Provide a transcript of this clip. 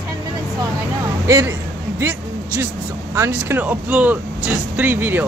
10 minutes long, I know. I'm just gonna upload just 3 videos.